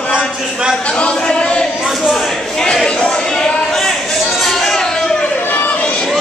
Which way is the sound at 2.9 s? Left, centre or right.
Centre.